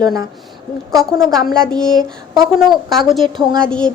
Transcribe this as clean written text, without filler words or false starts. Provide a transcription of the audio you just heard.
না। কখনো গামলা দিয়ে, কখনো কাগজের ঠোঙা দিয়ে।